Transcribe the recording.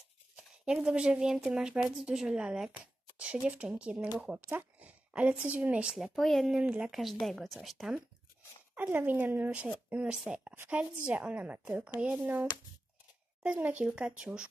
Jak dobrze wiem, ty masz bardzo dużo lalek. Trzy dziewczynki, jednego chłopca, ale coś wymyślę. Po jednym dla każdego coś tam. A dla Winner Nurse of Hearts, że ona ma tylko jedną. Wezmę kilka ciuszków.